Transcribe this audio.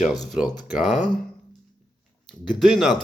Zwrotka. Gdy nad